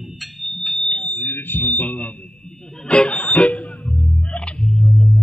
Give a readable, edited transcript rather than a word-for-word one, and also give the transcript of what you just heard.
Liryczną balladę.